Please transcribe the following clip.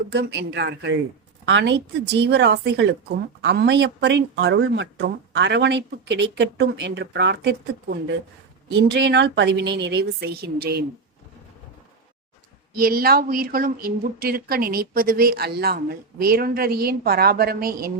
சொர்க்கம் என்றார்கள். அனைத்து ஜீவராசிகளுக்கும் அம்மையப்பரின் அருள் மற்றும் அரவணைப்பு கிடைக்கட்டும் என்று பிரார்த்தித்துக் கொண்டு இன்றைய நாள் பதிவினை நிறைவு செய்கின்றேன். எல்லா உயிர்களும் இன்புற்றிருக்க நினைப்பதுவே அல்லாமல் வேறொன்றறியேன் பராபரமே.